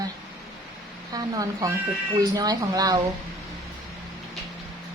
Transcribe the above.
ท่านอนของปุกปุยน้อยของเรา